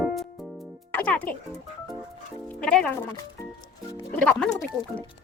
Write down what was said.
어이차, 두 개. 내가 제일 좋아하는 거 먹어. 이거 내가 안 만든 것도 있고, 근데.